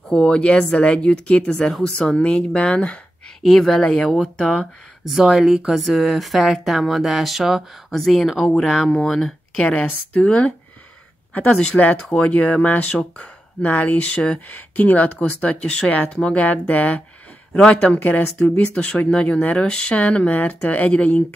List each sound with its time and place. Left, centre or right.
0.1 s speech: centre
3.4 s speech: centre
3.7 s speech: centre
4.5 s speech: centre
5.8 s speech: centre
9.8 s speech: left
11.7 s speech: left
17.9 s speech: left
18.8 s speech: centre